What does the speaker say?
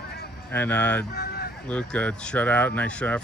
And Luke, shutout, nice shutout.